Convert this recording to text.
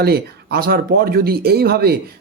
আসার পর যদি এইভাবে